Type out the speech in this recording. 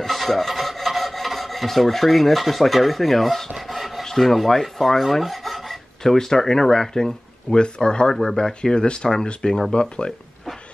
Stuff. And so we're treating this just like everything else, just doing a light filing till we start interacting with our hardware back here, this time just being our butt plate.